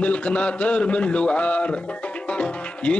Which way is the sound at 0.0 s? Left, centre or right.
Left.